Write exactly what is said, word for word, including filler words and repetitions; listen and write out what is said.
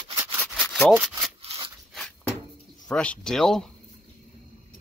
Salt, fresh dill.